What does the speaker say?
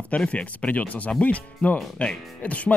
After Effects придется забыть, но, эй, это ж